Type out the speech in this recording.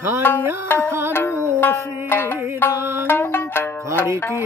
かやはるしらんかりき。